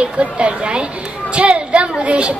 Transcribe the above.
खुद तर जाएं। छल दम्भ द्वेष।